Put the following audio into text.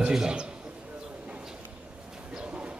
Sila.